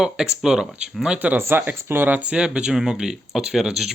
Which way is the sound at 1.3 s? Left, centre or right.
Right.